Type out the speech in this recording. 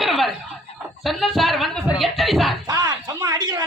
பாரு. சொன்ன சார், வந்த சார், எத்தனை சார்? சார், சும்மா அடிக்கிற.